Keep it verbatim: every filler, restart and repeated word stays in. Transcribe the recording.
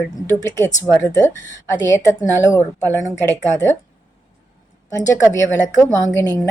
Duplicates வருது. அது ஏற்றதுனால ஒரு பலனும் கிடைக்காது. பஞ்சகவ்ய விளக்கு வாங்கினீங்கன்னா.